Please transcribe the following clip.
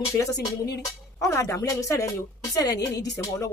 Mo fi rẹ́sọ́ sí mi ni mo mi rí. Ọ̀rọ̀ àdàmú lẹ́nu sẹ́rẹ̀ ni o, sẹ́rẹ̀ ni èyí dìsẹ̀ mọ́ ọ lọ́wọ́.